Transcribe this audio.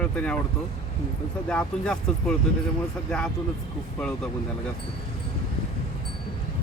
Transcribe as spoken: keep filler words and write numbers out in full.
पळताना आवडतो, पण सध्या आतून जास्तच पळतो, त्याच्यामुळे सध्या आतूनच खूप पळवतो आपण त्याला जास्त.